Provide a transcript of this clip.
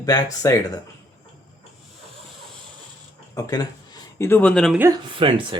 Back ಸೈಡ್ದು, ಓಕೆನಾ? ಇದು ಬಂದು ನಮಗೆ ಫ್ರಂಟ್ ಸೈಡ್.